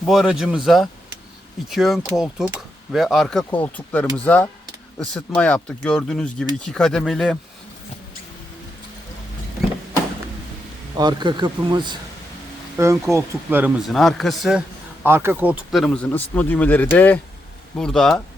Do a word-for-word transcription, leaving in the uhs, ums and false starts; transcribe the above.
Bu aracımıza iki ön koltuk ve arka koltuklarımıza ısıtma yaptık. Gördüğünüz gibi iki kademeli. Arka kapımız, ön koltuklarımızın arkası, arka koltuklarımızın ısıtma düğmeleri de burada.